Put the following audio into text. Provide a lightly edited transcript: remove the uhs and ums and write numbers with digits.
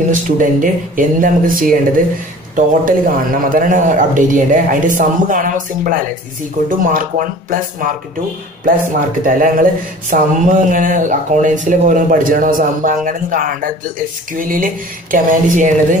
Student എന്താ നമുക്ക് ചെയ്യേണ്ടത്? ടോട്ടൽ കാണണം, അതാണ് അപ്ഡേറ്റ് ചെയ്യേണ്ടത്. അതിന്റെ സമ്മ് കാണാൻ സിമ്പിൾ അല്ലേ? Is equal to mark 1 plus mark 2 plus mark 3. അല്ല, ഞങ്ങൾ സമ്മ് ഇങ്ങനെ അക്കൗണ്ടൻസിലൊക്കെ ഓരോന്ന് പഠിച്ചിട്ടുണ്ടോ, സമ്മ് അങ്ങനെ ഒന്നും കാണണ്ട. SQL command ചെയ്യേണ്ടത്.